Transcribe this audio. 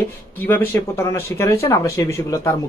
কিভাবে সে প্রতারণার শিকার হয়েছেন, আমরা সেই বিষয়গুলো তার মুখ।